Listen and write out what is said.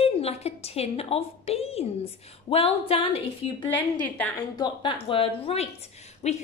Like a tin of beans. Well done if you blended that and got that word right. We